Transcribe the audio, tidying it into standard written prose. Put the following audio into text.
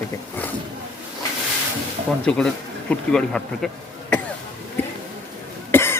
থেকে, পঞ্চগড়ের ফুটকিবাড়ি হাট থেকে।